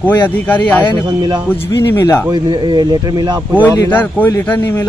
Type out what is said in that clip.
कोई अधिकारी आया नहीं, मिला? कुछ भी नहीं मिला। कोई लेटर मिला आपको? कोई लेटर नहीं मिला।